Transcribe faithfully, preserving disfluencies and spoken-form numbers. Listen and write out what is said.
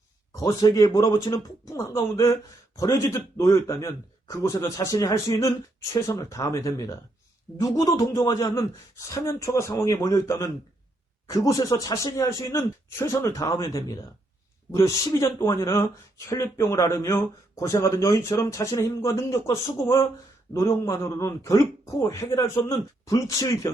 거세게 몰아붙이는 폭풍 한가운데 버려지듯 놓여있다면 그곳에서 자신이 할 수 있는 최선을 다하면 됩니다. 누구도 동정하지 않는 사면초가 상황에 몰려있다면 그곳에서 자신이 할 수 있는 최선을 다하면 됩니다. 무려 십이 년 동안이나 혈루병을 앓으며 고생하던 여인처럼 자신의 힘과 능력과 수고와 노력만으로는 결코 해결할 수 없는 불치의 병.